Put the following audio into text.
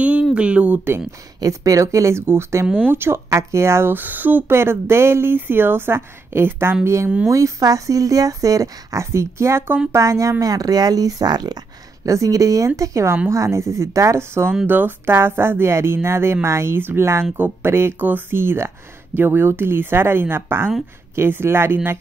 Gluten. Espero que les guste mucho, ha quedado súper deliciosa, es también muy fácil de hacer, así que acompáñame a realizarla. Los ingredientes que vamos a necesitar son 2 tazas de harina de maíz blanco precocida. Yo voy a utilizar harina pan, que es la harina